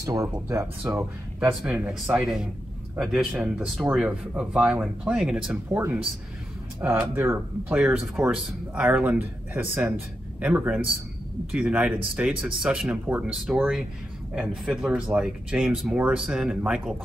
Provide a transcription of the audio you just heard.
Historical depth. So that's been an exciting addition. The story of violin playing and its importance. There are players, of course, Ireland has sent immigrants to the United States. It's such an important story. And fiddlers like James Morrison and Michael